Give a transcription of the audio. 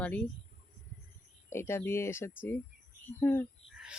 বাড়ি, এটা দিয়ে এসেছি।